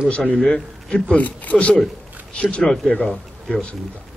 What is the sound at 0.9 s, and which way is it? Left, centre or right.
A man's voice, left.